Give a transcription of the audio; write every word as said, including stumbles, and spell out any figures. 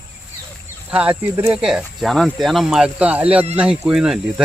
થાચી જ રે કે જેના ને તેના માગતા આલ્યા જ નહીં, કોઈને લીધા.